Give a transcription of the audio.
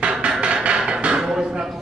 You always have to.